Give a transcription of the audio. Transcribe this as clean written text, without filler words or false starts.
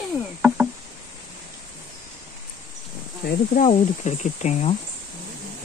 Cheio de graúdo que aqui tem, ó.